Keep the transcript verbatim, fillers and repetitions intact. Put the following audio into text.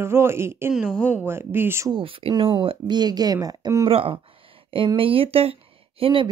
الرائي إنه هو بيشوف إنه هو بيجامع امرأة ميتة هنا.